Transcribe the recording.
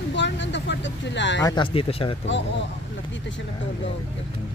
Born on the 4th of July. Ah, tapos dito siya natulog. Oo, dito siya natulog.